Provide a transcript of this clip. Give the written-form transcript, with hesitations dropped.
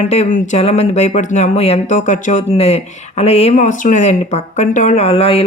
అంటే చాలామంది భయపడుతున్నారు, అమ్మో ఎంతో ఖర్చు అవుతుంది. అలా ఏం అవసరం లేదండి. పక్కంటి వాళ్ళు అలా.